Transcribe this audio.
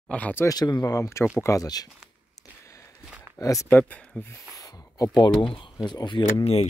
Aha, co jeszcze bym wam chciał pokazać? SPEP w Opolu jest o wiele mniejszy.